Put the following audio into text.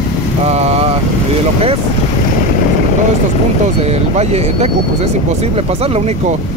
Y de lo que es todos estos puntos del Valle Eteco, pues es imposible pasar. Lo único